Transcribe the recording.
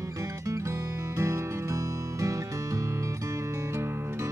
(no speech)